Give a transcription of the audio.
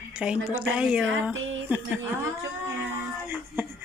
Kain po tayo. Ate, tignan niyo yung YouTube niya.